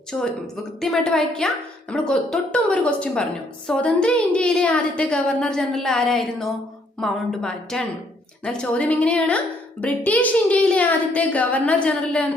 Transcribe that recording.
കൃത്യമായിട്ട് വായിക്കുക. നമ്മൾ തൊട്ടുമുമ്പ് ഒരു ക്വസ്റ്റ്യൻ പറഞ്ഞു, സ്വതന്ത്ര ഇന്ത്യയിലെ ആദ്യത്തെ ഗവർണർ ജനറൽ ആരായിരുന്നു? Mount batten. എന്നാൽ ചോദ്യം എങ്ങനെയാണ്? ബ്രിട്ടീഷ് ഇന്ത്യയിലെ ആദ്യത്തെ ഗവർണർ ജനറൽ